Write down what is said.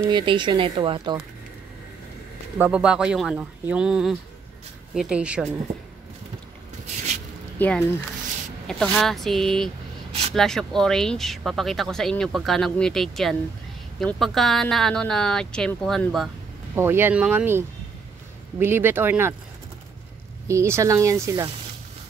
Mutation na ito ah, to. Bababa ko yung ano, yung mutation. Yan. Ito ha, si Splash of Orange. Papakita ko sa inyo pagka nag-mutate yan. Yung pagka na ano na tsyempuhan ba. Oh, yan mga mi. Believe it or not. Iisa lang yan sila.